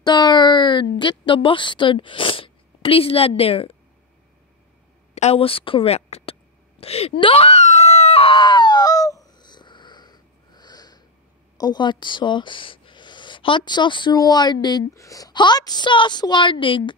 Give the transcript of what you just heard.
Mustard! Get the mustard. Please land there. I was correct. No! Oh, hot sauce. Hot sauce warning. Hot sauce warning.